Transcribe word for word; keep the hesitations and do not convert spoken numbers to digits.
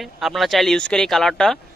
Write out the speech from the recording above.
আপনারা চাইলে ইউজ করে এই কালারটা।